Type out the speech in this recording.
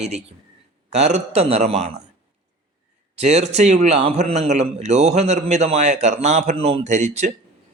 കറുത്ത നിറമാണ്. ചേർച്ചയുള്ള ആഭരണങ്ങളും ലോഹനിർമ്മിതമായ കർണാഭരണവും ധരിച്ച്.